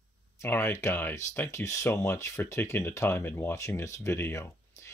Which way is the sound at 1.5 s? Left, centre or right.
Left.